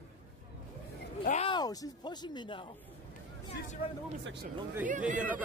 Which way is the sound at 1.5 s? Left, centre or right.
Centre.